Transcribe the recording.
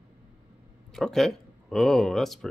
Okay. Oh, that's pretty.